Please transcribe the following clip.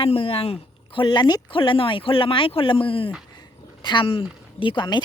านเมือง คนละนิดคนละหน่อย คนละไม้คนละมือ ทำดีกว่าไม่